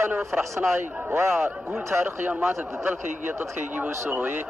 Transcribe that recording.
Faraxsanahay, waa guul taariikhiyan maanta dalkaygii iyo dadkaygiiba u soo hooyey.